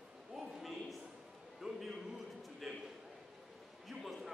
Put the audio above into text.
Uff means don't be rude to them. You must.